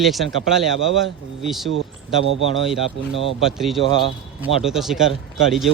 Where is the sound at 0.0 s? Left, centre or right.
Centre.